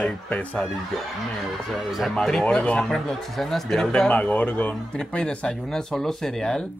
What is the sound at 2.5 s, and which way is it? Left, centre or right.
Speech, left.